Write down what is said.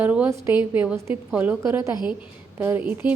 सर्व स्टेप व्यवस्थित फॉलो करत आहे. तर इथे.